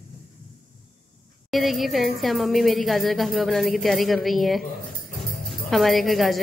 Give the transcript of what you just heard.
ये देखिए फ्रेंड्स, यहाँ मम्मी मेरी गाजर का हलवा बनाने की तैयारी कर रही है। हमारे घर गाजर।